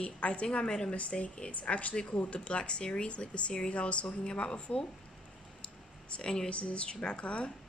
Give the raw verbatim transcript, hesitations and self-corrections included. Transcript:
I think I made a mistake. It's actually called the Black Series, like the series I was talking about before. So anyways, this is Chewbacca.